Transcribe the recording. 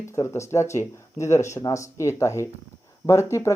करत असल्याचे निदर्शनास येत आहे. भरती.